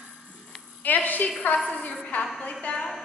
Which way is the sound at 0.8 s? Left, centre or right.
Left.